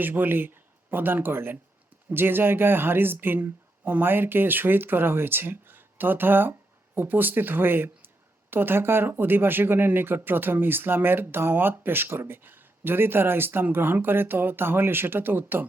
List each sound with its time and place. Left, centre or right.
0.0 s speech: right